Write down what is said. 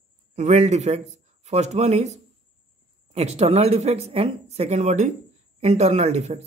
weld defects. First one is external defects and second one is internal defects.